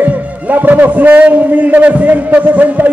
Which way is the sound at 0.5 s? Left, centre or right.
Right.